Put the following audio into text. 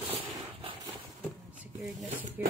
Secured na secured.